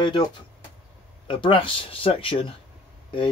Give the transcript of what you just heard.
Made up a brass section.